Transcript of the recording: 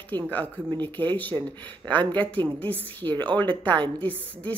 A communication. I'm getting this here all the time, this.